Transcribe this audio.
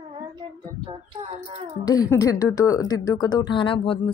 दिद्दू को तो उठाना बहुत।